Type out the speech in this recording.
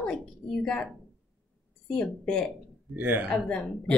Like you got to see a bit of them.